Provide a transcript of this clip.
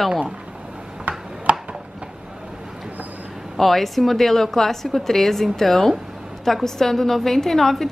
Ó. Ó, esse modelo é o clássico 3, então. Tá custando 99.